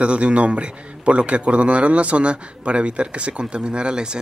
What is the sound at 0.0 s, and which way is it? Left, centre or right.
A man's voice, right.